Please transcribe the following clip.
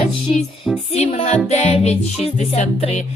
6, 7 на 9 – 63.